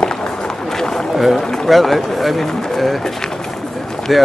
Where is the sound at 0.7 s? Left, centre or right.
Centre.